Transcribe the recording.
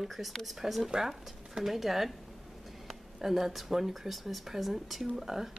Christmas present wrapped for my dad, and that's one Christmas present to